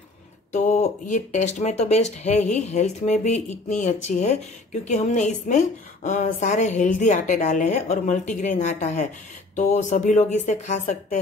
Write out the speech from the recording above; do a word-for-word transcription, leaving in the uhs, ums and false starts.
तो ये टेस्ट में तो बेस्ट है ही, हेल्थ में भी इतनी अच्छी है क्योंकि हमने इसमें आ, सारे हेल्दी आटे डाले हैं और मल्टीग्रेन आटा है, तो सभी लोग इसे खा सकते हैं।